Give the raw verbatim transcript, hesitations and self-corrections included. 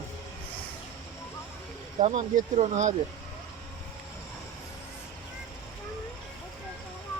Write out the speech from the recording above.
Tamam, getir onu hadi.